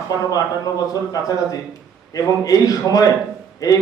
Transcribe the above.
56 বা 58 বছর কাছাকাছি, এবং এই সময়ে এই।